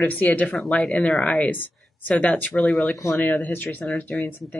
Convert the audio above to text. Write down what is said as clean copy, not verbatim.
Of see a different light in their eyes. So that's really, really cool. And I know the History Center is doing some things.